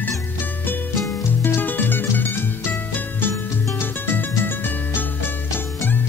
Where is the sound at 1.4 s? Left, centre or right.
Left.